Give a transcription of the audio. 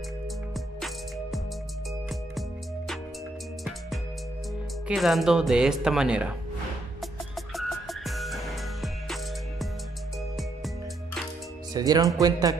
Quedando de esta manera. ¿Se dieron cuenta